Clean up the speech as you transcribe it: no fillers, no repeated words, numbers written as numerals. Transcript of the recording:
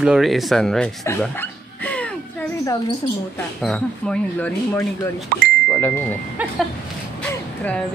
Glory is sunrise, di ba? Grabe yung tawag nun sa muta. Ah. Morning glory, morning glory. Hindi ko alam yun eh. Grabe.